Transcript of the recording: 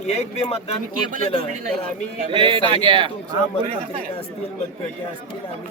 एक बी मतदान केलं तर आम्ही तुमच्या मतपत्रिका असतील, मतपेट्या असतील, आम्ही.